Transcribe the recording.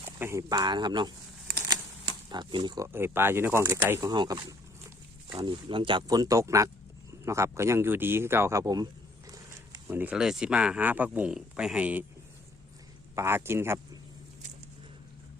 ไปให้ปลานะครับเนาะ ผักอยู่ในเอ้ยปลาอยู่ในคลองไกลของเฮาครับ ตอนนี้หลังจากฝนตกหนัก เนาะครับ ก็ยังอยู่ดีคือเก่าครับผม วันนี้ก็เลยสิมาหาผักบุ้งไปให้ ปลากินครับ